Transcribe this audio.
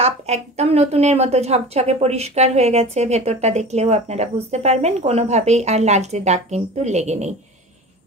Cup একদম নতুনের মতো ঝকঝকে পরিষ্কার হয়ে গেছে। ভেতরটা দেখলেও আপনারা বুঝতে পারবেন কোনোভাবেই আর লালচে দাগ কিন্তু লেগে নেই।